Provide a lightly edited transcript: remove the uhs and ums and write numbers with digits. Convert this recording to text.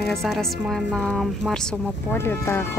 Зараз ми на Марсовому полі, де